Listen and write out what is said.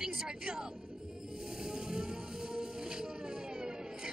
Things are a go.